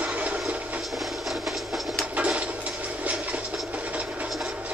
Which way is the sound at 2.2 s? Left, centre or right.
Right.